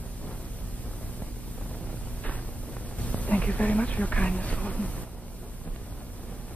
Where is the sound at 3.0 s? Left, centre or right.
Left.